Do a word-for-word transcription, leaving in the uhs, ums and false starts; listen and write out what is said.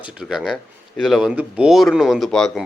இருக்காங்க. இதில் வந்து போர்னு வந்து பார்க்கும்.